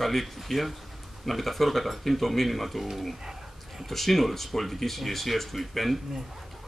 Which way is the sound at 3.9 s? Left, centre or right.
Centre.